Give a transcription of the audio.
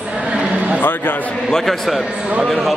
All right, guys, like I said, I'm gonna help.